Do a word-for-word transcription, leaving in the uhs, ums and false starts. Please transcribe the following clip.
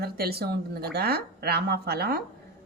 అందరికి తెలిసే ఉంటుంది కదా రామాఫలం.